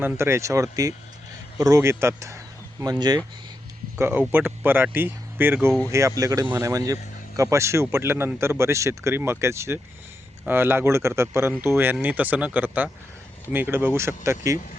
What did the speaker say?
नंतर याच्यावरती रोग येतात, म्हणजे उपट पराटी पेर गहू हे आपल्याकडे म्हण आहे. म्हणजे कपाशी उपटल्यानंतर बरेच शेतकरी मक्याचे लागवड करतात, परंतु यांनी तसं न करता तुम्ही इकडे बघू शकता की.